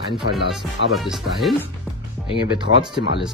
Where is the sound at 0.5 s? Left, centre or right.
Centre.